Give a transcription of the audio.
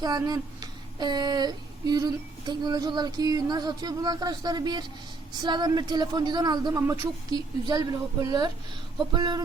Yani ürün teknoloji olarak iyi ürünler satıyor. Bunu arkadaşlar bir sıradan bir telefoncudan aldım ama çok güzel bir hoparlör. Hoparlörün